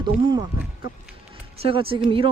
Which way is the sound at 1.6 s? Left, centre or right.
Centre.